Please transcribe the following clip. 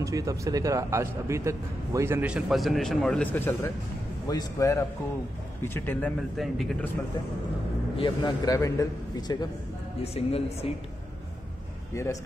हुई तब से लेकर आज अभी तक वही generation, first generation model इसका चल रहा है। वही स्क्वायर आपको पीछे टेल लैम्प मिलते हैं, इंडिकेटर्स मिलते हैं। ये अपना ग्रैब हैंडल पीछे का, ये सिंगल सीट, ये रहा।